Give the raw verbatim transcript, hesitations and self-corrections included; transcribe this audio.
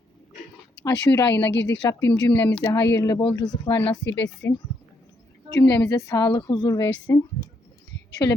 Aşure ayına girdik. Rabbim cümlemize hayırlı bol rızıklar nasip etsin. Cümlemize sağlık, huzur versin. Şöyle.